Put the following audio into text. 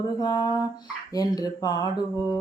முருகா என்று பாடுவோம்.